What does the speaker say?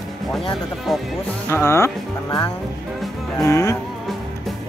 Pokoknya tetap fokus, tenang, dan.